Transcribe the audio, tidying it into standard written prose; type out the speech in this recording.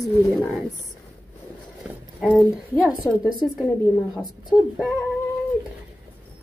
Really nice. And yeah, so this is gonna be my hospital bag.